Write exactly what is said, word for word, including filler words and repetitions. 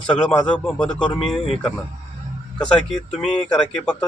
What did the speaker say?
सगळं माझं ब- बंद करून मी हे करणार. कसं आहे की तुम्ही करा की फक्त.